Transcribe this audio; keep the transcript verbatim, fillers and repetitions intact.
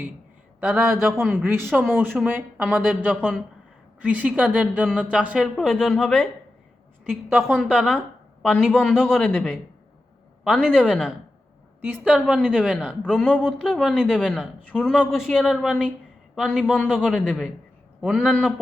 তারা যখন গ্রীষ্ম মৌসুমে আমাদের যখন কৃষিকাজের জন্য চাষের প্রয়োজন হবে, ঠিক তখন তারা পানি বন্ধ করে দেবে, পানি দেবে না, তিস্তার পানি দেবে না, ব্রহ্মপুত্রের পানি দেবে না, সুরমা কুশিয়ারার পানি পানি বন্ধ করে দেবে, অন্যান্য।